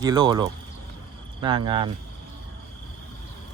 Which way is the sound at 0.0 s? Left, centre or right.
Centre.